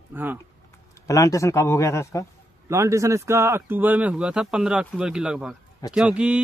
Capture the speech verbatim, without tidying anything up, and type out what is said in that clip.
हाँ। प्लांटेशन कब हो गया था इसका? प्लांटेशन इसका अक्टूबर में हुआ था, पंद्रह अक्टूबर की लगभग। अच्छा। क्योंकि।